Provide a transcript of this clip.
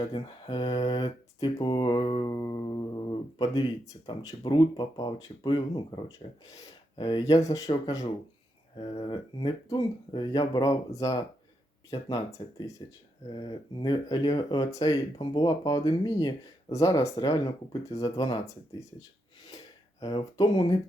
Один. Типу, подивіться, там чи бруд попав, чи пил. Ну, коротше. Я за що кажу? Нептун я брав за 15 тисяч. Цей Bambu Lab A1 Mini зараз реально купити за 12 тисяч. В тому.